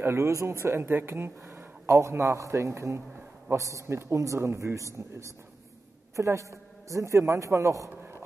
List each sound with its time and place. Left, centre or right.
0.0 s a man's voice: right